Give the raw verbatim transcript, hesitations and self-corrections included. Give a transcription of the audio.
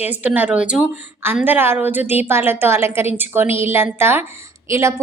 చేస్తున్న రోజు. అందరు ఆ రోజు దీపాలతో అలంకరించుకొని ఇల్లంతా ఇలా.